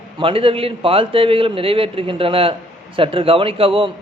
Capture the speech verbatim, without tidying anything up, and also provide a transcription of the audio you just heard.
மனிதர்களின் பால் தேவைகளும் நிறைவேற்றுகின்றன. சற்று கவனிக்கவும்.